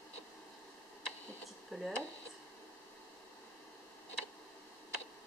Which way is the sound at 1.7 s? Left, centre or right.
Centre.